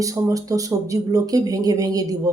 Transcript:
সমস্ত সবজিগুলোকে ভেঙে ভেঙে দিব।